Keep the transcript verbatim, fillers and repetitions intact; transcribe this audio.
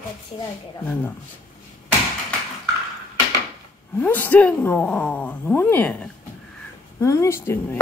違うけど。なな。何してんの？何？何してんの？